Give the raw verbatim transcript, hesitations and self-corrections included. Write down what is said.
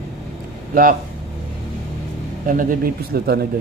Lock. Yan na di bipis lutan.